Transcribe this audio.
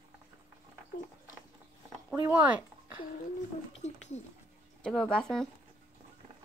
What do you want? I want to go pee pee. To go to the bathroom?